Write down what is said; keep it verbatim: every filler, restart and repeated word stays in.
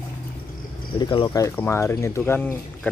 Jadi kalau kayak kemarin itu kan.